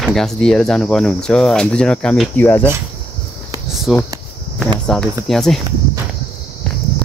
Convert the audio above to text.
घाँस दिएर जानुपर्ने हुन्छ। हामी दुईजनाको काम यति हो आज। सो यहाँ सार्दैछ त्यहाँ चाहिँ।